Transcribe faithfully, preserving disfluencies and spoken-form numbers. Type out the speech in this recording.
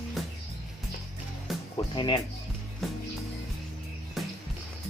กดให้แน่น